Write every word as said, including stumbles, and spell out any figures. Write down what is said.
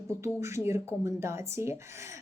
Потужні рекомендації.